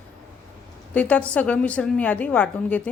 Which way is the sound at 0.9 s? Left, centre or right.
Centre.